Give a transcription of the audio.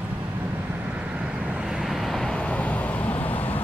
(no speech)